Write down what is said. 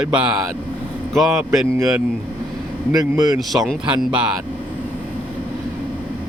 บาท ก็เป็นเงิน 12,000 บาท